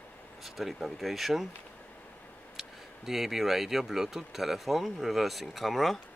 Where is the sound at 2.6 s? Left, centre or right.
Centre.